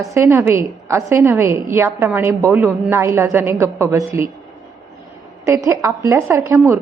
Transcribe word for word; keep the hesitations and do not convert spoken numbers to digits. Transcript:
असे नव्हे, असे नव्हे याप्रमाणे बोलून नाईलाजाने गप्प बसली. तेथे आपल्यासारख्या मूर्ख.